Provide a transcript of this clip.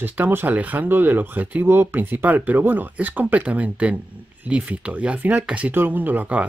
Estamos alejando del objetivo principal, pero bueno, es completamente lícito y al final casi todo el mundo lo acaba.